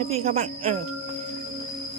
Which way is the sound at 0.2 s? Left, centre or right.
Right.